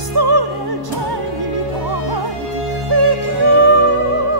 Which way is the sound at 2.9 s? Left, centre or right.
Right.